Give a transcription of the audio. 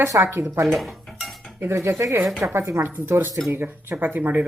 ಸಾಕಿದು ಪಲ್ಯ. ಇದ್ರ ಜೊತೆಗೆ ಚಪಾತಿ ಮಾಡ್ತೀನಿ, ತೋರಿಸ್ತೀನಿ ಈಗ ಚಪಾತಿ ಮಾಡಿರೋ.